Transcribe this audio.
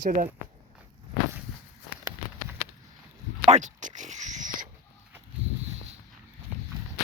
Ay.